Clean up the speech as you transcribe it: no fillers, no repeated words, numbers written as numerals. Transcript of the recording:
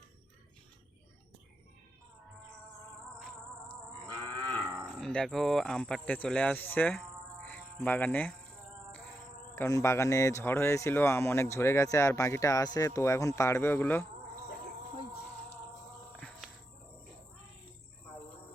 দেখো আম পাড়তে চলে আসছে বাগানে, কারণ বাগানে ঝড় হয়েছিল, আম অনেক ঝরে গেছে আর বাকিটা আছে, তো এখন পারবে ওগুলো।